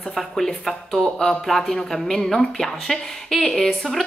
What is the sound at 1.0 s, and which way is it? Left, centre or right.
Speech, left.